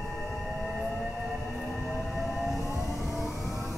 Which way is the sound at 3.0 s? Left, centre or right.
Centre.